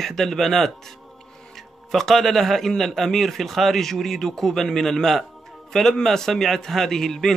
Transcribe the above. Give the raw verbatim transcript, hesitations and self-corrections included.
إحدى البنات، فقال لها: إن الأمير في الخارج يريد كوبا من الماء. فلما سمعت هذه البنت.